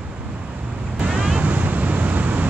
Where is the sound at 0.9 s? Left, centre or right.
Right.